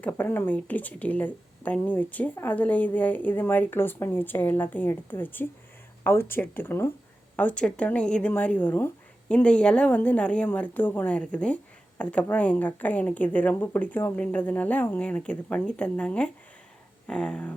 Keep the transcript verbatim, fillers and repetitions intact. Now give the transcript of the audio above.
அதுக்கப்புறம் நம்ம இட்லி சட்டியில் தண்ணி வச்சு அதில் இது இது மாதிரி க்ளோஸ் பண்ணி வச்ச எல்லாத்தையும் எடுத்து வச்சு அவிச்சு எடுத்துக்கணும். அவிச்சு எடுத்தோடனே இது மாதிரி வரும். இந்த இலை வந்து நிறைய மருத்துவ குணம் இருக்குது. அதுக்கப்புறம் எங்கள் அக்கா எனக்கு இது ரொம்ப பிடிக்கும் அப்படின்றதுனால அவங்க எனக்கு இது பண்ணி தந்தாங்க.